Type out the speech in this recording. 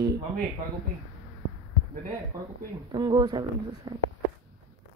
Mami, korek kuping. Dede, korek kuping. Tunggu, saya belum selesai.